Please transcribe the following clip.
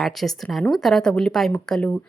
Add చేస్తున్నాను. తర్వాత ఉల్లిపాయ ముక్కలు,